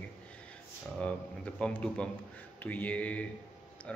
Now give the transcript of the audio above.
मतलब pump to pump, तो ये।